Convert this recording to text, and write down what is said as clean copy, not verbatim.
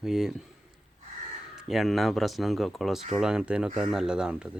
ഈ എണ്ണ പ്രശ്നം, കൊളസ്ട്രോൾ അങ്ങനത്തേനൊക്കെ നല്ലതാണ്.